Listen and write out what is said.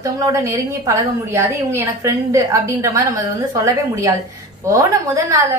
மத்தவங்களோட நெருங்கி பழக முடியாது. இவங்க எனக்கு ஃப்ரெண்டு அப்படின்ற மாதிரி நம்ம அதை வந்து சொல்லவே முடியாது. போன முதல் நாள்.